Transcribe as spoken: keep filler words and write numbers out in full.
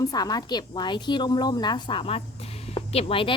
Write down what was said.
สามารถเก็บไว้ที่ร่มๆนะ สามารถ เก็บไว้ได้